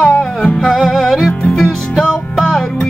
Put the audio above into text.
If the fish don't bite, we